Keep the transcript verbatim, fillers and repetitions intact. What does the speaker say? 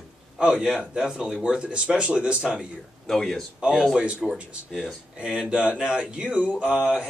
Oh, yeah, definitely worth it, especially this time of year. Oh, yes. Always gorgeous. Yes. And uh, now you uh,